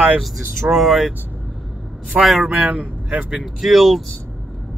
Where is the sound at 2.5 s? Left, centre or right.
Right.